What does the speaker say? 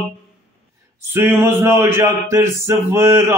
Suyumuz ne olacaktır? 0.